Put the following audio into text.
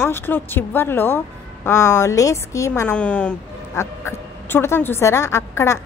లాస్ట్లో చివర్లో లేస్కి మనము చుడతాం చూసారా, అక్కడ.